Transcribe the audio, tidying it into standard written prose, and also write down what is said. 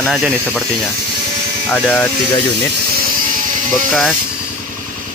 Aja nih sepertinya. Ada 3 unit bekas.